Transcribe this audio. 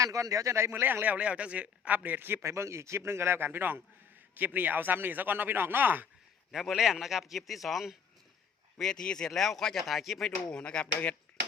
านก่อนเดี๋ยวจะได้มือแรงแล้วแล้วจังสิอัปเดตคลิปให้เบิ่งอีกคลิปหนึงก็แล้วกันพี่น้อง คลิปนี้เอาซ้ำนี่ซะก่อนเนาะพี่น้องเนาะเดี๋ยวมือแรงนะครับคลิปที่สอง เวทีเสร็จแล้วค่อยจะถ่ายคลิปให้ดูนะครับเดี๋ยวเห็ด